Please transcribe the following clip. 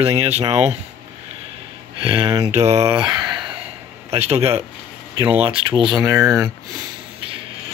Everything is now. And I still got, you know, lots of tools in there.